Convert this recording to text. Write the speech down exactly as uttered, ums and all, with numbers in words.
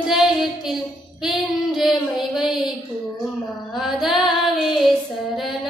இதயத்தில் என்றெமை வைப்போம் மாதாவே சரணம்.